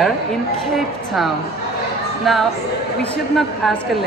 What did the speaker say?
In Cape Town. Now, we should not ask a